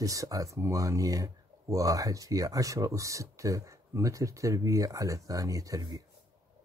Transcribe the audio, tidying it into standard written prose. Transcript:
981 في 10 أس 6 متر تربيع على ثانية تربيع.